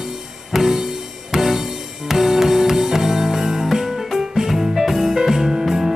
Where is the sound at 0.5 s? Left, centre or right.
Centre.